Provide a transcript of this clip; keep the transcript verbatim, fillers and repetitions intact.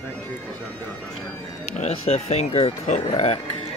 That's a finger coat rack.